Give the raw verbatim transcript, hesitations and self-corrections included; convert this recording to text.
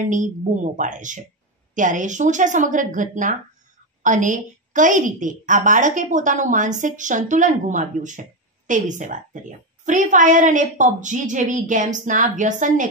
ની બૂમો પાડે છે. ત્યારે શું છે સમગ્ર ઘટના અને કઈ રીતે આ બાળકે પોતાનું માનસિક સંતુલન ગુમાવ્યું છે તે વિશે વાત કરીએ. ફ્રી ફાયર અને પબજી જેવી ગેમ્સના વ્યસનને.